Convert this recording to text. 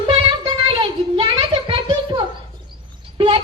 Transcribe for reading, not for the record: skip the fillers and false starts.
Symbol of the knowledge, ज्ञानाचे प्रतीक हो. या.